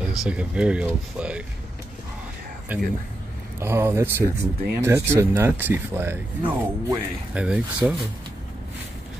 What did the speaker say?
Looks like a very old flag. Oh yeah. And oh, that's a Nazi flag. No way. I think so.